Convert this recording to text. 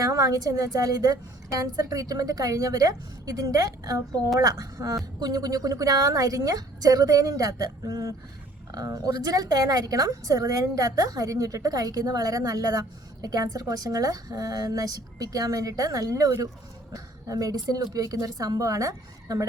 ഞാൻ വാങ്ങിച്ചതെന്ന് വെച്ചാൽ ഇത് ക്യാൻസർ ട്രീറ്റ്മെൻറ്റ് കഴിഞ്ഞവർ ഇതിൻ്റെ പോള കുഞ്ഞു കുഞ്ഞു കുഞ്ഞു കുനാന്നരിഞ്ഞ് ചെറുതേനിൻ്റെ അകത്ത്, ഒറിജിനൽ തേനായിരിക്കണം, ചെറുതേനിൻ്റെ അകത്ത് അരിഞ്ഞിട്ടിട്ട് കഴിക്കുന്നത് വളരെ നല്ലതാണ്. ക്യാൻസർ കോശങ്ങൾ നശിപ്പിക്കാൻ വേണ്ടിയിട്ട് നല്ലൊരു മെഡിസിനിൽ ഉപയോഗിക്കുന്നൊരു സംഭവമാണ് നമ്മുടെ.